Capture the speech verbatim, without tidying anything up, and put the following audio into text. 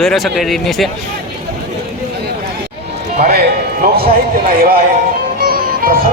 જોઈ રહ્યો છો કઈ રીતની છે. મારે લોક સાહિત્યના એવા એક પ્રસંગ.